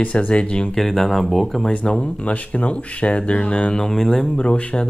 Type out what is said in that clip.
Esse azedinho que ele dá na boca, mas não, acho que não cheddar, né? Não me lembrou cheddar.